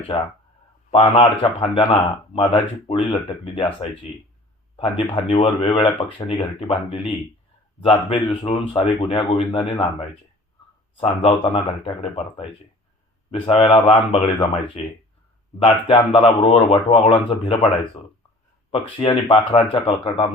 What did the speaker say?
पानाआडच्या फांद्यांना मधाची पोळी लटकलेली असायची. फांदी फांदीवर वेगवेगळ्या पक्ष्यांनी घरटी बांधलेली. जातभेद विसरून सारे गुन्ह्यागोविंदाने नांदायचे. सांजावताना घरट्याकडे परतायचे. विसाव्याला रान बगळे जमायचे. दाटत्या अंधाराबरोबर वटवाघुळांचं भिरं पडायचं. पक्षी आणि पाखरांच्या कलकटांना.